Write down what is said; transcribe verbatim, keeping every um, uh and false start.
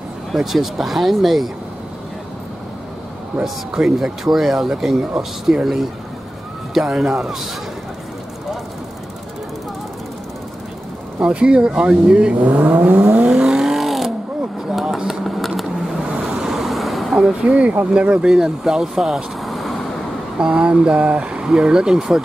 which is behind me, with Queen Victoria looking austerely down at us. Now if you are new, oh class, and if you have never been in Belfast and uh, you're looking for